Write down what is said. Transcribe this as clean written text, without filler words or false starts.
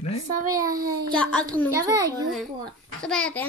Så vil jeg have. Jeg har aldrig nogensinde Jeg vil have prøvet det. yoghurt. Så vil jeg den.